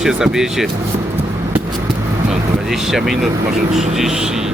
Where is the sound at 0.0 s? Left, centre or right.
Centre.